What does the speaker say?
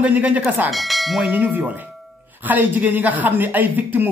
Nga ñi nga njëkk a saaga mooy ñi ñu violé, xale yu jigéen yi nga xam ne ay victime.